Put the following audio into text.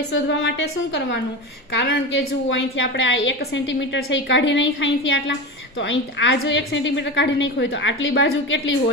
શોધવા માટે શું કરવાનું? કારણ કે જુઓ, અહીંથી આપણે આ 1 સેન્ટીમીટર છે એ કાઢી નાખ્યા અહીંથી આટલા, તો અહીં આ જો 1 સેન્ટીમીટર કાઢી નાખ્યું હોય તો આટલી બાજુ કેટલી હોય?